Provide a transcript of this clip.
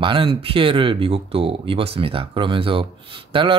많은 피해를 미국도 입었습니다. 그러면서 달러